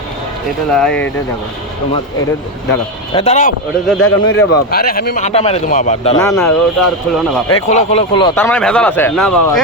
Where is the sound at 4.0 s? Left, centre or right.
Left.